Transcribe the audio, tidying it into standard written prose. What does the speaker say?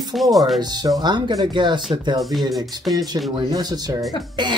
Floors, so I'm going to guess that there'll be an expansion when necessary.